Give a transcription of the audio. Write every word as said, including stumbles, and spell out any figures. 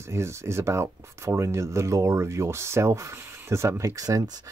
is, is about following the law of yourself. Does that make sense?